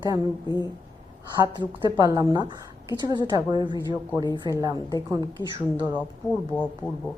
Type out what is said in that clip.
আমি হাত রুখতে পারলাম না, কিছু কিছু ঠাকুরের ভিডিও করেই ফেললাম। দেখুন কি সুন্দর, অপূর্ব অপূর্ব।